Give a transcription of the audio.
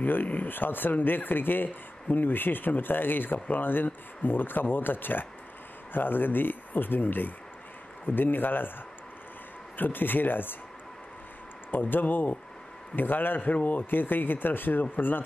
शास्त्र में देख करके मुनि वशिष्ठ ने बताया कि इसका फलाना दिन मुहूर्त का बहुत अच्छा है, राजगद्दी उस दिन मिलेगी। वो दिन निकाला था ज्योतिष के लिहाज से। और जब वो निकाला फिर वो केकई की तरफ से जो पढ़ना।